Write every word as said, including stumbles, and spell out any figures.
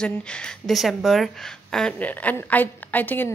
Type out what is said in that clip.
In December, and and I I think in.